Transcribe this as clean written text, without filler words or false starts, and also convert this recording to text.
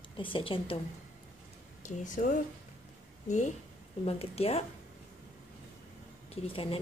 Dah siap cantum. Okay, so ni lubang ketiak kiri kanan.